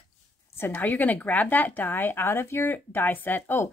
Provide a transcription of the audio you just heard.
So now you're going to grab that die out of your die set. Oh,